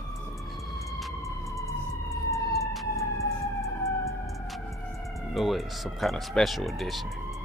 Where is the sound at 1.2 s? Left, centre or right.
Left.